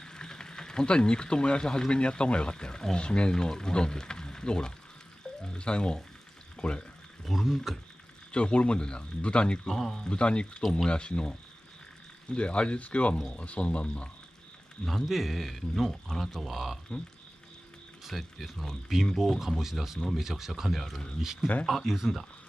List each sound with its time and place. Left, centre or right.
0.0 s speech: centre
7.2 s speech: centre
8.3 s speech: left
9.7 s speech: centre
10.0 s speech: left
14.9 s speech: centre
16.3 s speech: centre
18.0 s speech: centre
21.6 s speech: centre